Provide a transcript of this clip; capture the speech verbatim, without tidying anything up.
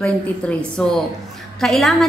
twenty-three. So, kailangan